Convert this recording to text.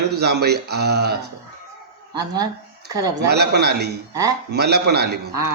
तू जांबाई आ असं. आणि मग खराब झालं. मला पण आली. हा. मला पण आली मग. हा.